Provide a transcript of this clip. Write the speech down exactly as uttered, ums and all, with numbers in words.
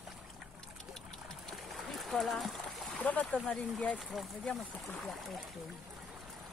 Piccola, prova a tornare indietro, vediamo se ti piace. Ok.